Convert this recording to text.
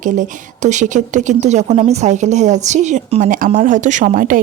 তো সেক্ষেত্রে কিন্তু যখন আমি সাইকেলে যাচ্ছি, মানে আমার হয়তো সময়টা।